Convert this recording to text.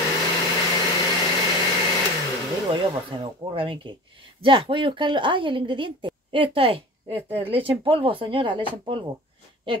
Digo yo, pues se me ocurre a mí que... Ya, voy a buscar... ¡Ay, el ingrediente! Esta es leche en polvo, señora, leche en polvo.